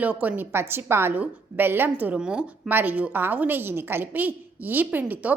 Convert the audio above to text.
కొన్ని పచ్చిపాలు, బెల్లం తురుము మరియు ఆవు నెయ్యిని కలిపి ఈ పిండితో.